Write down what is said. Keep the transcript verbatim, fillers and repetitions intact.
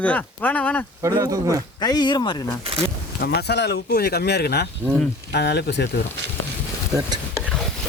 வேணாம் வேணாம், கை ஈரமாக இருக்குண்ணா. மசாலாவில் உப்பு கொஞ்சம் கம்மியாக இருக்குண்ணா, அதனால இப்போ சேர்த்துக்கிறோம்.